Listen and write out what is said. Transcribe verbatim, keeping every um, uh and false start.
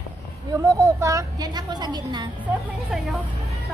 Yumuko ka. Diyan ako sa gitna. Suot mo yung sa'yo.